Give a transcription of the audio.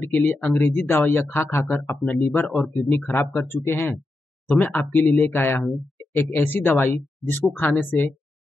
के लिए अंग्रेजी दवाइयाँ खा खाकर अपना लीवर और किडनी खराब कर चुके हैं, तो मैं आपके लिए लेकर आया हूँ एक ऐसी दवाई जिसको खाने से।